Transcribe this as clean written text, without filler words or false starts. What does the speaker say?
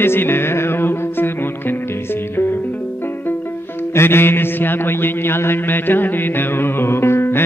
ሲለው፣ ስሙን ክንዴ ሲለው፣ እኔንስ ያቆየኛለኝ መቻሌ ነው።